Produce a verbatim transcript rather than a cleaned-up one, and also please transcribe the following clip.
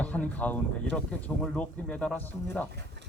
한 가운데 이렇게 종을 높이 매달았습니다.